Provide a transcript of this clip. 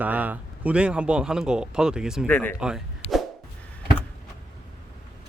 운행 한번 하는 거 봐도 되겠습니까? 네네. 아, 예.